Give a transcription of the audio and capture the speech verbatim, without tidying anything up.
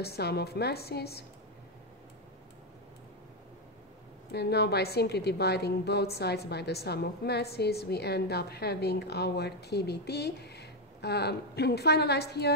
The sum of masses. And now by simply dividing both sides by the sum of masses, we end up having our T B D um, finalized here.